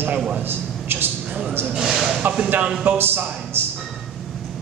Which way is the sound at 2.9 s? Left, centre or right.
Right.